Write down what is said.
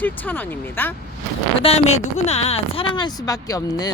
7,000원입니다. 그 다음에 누구나 사랑할 수밖에 없는